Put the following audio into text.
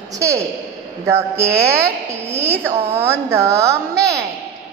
છે. The cat is on the mat.